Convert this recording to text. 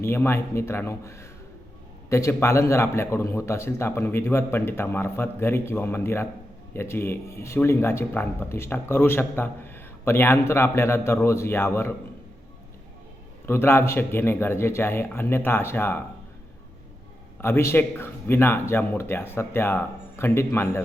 नियम आहेत मित्रांनो, त्याचे पालन जर आपल्याकडून होत असेल तर आपण विधिवत पंडितामार्फत घरी किंवा मंदिरात याची शिवलिंगाची प्राणप्रतिष्ठा करू शकता. पण यानंतर आपल्याला दररोज यावर रुद्राभिषेक घेणे गरजेचे आहे, अन्यथा अशा अभिषेक विना ज्या मूर्त्या असतात त्या खंडित मानल्या.